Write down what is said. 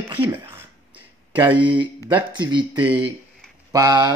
Primaire. Cahier d'activité, page.